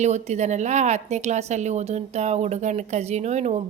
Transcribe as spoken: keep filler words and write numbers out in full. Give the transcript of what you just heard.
ಓದ್ತಿದ್ದಾನಲ್ಲ, ಹತ್ತನೇ ಕ್ಲಾಸಲ್ಲಿ ಓದುವಂಥ ಹುಡುಗನ ಕಜಿನೋ ಏನೋ.